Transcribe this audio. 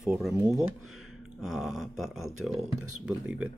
For removal, but I'll do all this. We'll leave it.